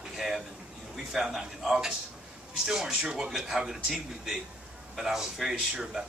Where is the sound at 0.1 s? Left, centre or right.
Centre.